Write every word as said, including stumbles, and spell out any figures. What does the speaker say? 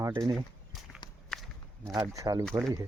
માટેની આજ ચાલુ કરી છે.